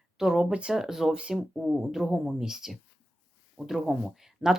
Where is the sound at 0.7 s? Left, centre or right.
Centre.